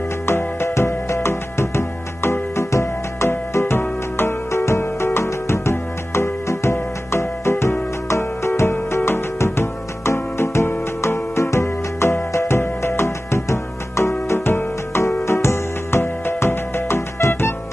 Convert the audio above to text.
(no speech)